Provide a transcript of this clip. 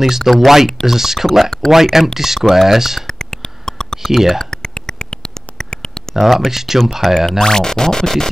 The white, there's a couple of white empty squares here. Now that makes you jump higher. Now, what would you